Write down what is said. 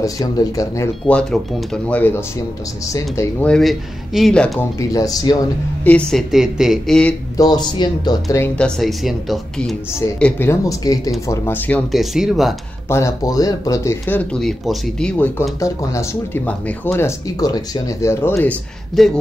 Versión del kernel 4.9269 y la compilación STTE 230.615. Esperamos que esta información te sirva para poder proteger tu dispositivo y contar con las últimas mejoras y correcciones de errores de